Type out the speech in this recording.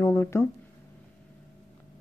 Olurdu.